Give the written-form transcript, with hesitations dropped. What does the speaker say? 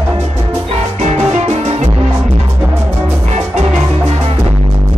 (no speech)